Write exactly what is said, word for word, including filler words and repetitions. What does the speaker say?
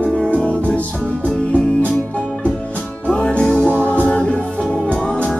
World this would be. What a wonderful,